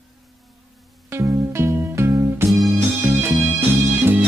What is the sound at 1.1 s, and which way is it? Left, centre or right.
Music, right.